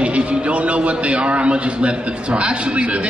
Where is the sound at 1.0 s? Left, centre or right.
Right.